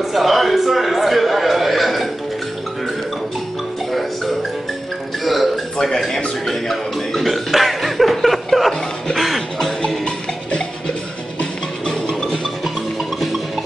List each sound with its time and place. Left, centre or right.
0.0 s a sound: centre
5.2 s music: centre
5.8 s music: centre
6.4 s burping: centre
9.1 s music: centre
11.8 s music: centre